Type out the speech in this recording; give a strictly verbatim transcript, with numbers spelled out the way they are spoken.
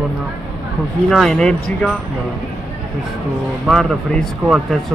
Con cochina energica da questo bar fresco al terzo.